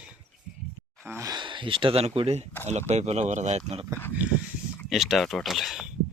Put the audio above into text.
ಇಷ್ಟ ತನಕ ಕೂಡಿ ಎಲ್ಲ ಪೈಪೆಲ್ಲ ಹೊರದಾಯ್ತು ನೋಡಪ್ಪ. ಇಷ್ಟ ಟೋಟಲ್.